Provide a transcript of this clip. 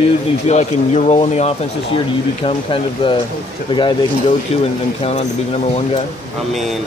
Do you feel like in your role in the offense this year, do you become kind of the guy they can go to and count on to be the number one guy? I mean,